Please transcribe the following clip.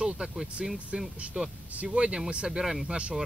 Такой цинк, что сегодня мы собираем нашего.